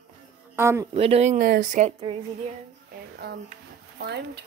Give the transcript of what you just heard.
We're doing a Skate 3 video, and I'm